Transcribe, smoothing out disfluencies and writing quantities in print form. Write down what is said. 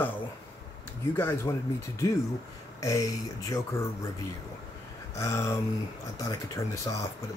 You guys wanted me to do a Joker review. I thought I could turn this off, but it